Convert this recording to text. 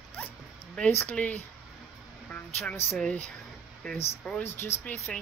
Basically, what I'm trying to say is always just be thankful.